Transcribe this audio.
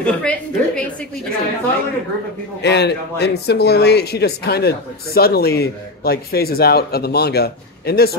Written to basically just do nothing. And similarly, she just kind of suddenly like phases out of the manga. In this